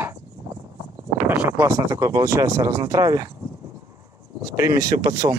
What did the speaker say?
Очень классно такое получается разнотравье с примесью подсолнуха.